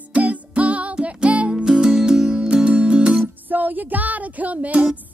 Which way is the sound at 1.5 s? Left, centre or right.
Centre.